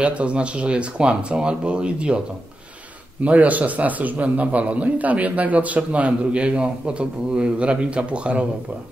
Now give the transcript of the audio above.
To znaczy, że jest kłamcą albo idiotą. No i o 16 już byłem nawalony i tam jednego trzepnąłem, drugiego, bo to drabinka pucharowa była.